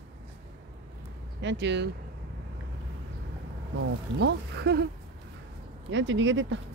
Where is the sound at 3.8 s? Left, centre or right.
Right.